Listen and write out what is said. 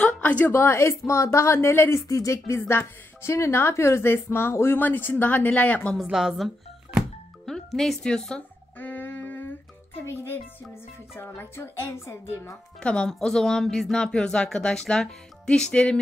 Acaba Esma daha neler isteyecek bizden? Şimdi ne yapıyoruz Esma? Uyuman için daha neler yapmamız lazım? Hı? Ne istiyorsun? Tabii ki de dişimizi fırçalamak. Çok en sevdiğim o. Tamam, o zaman biz ne yapıyoruz arkadaşlar? Dişlerimizi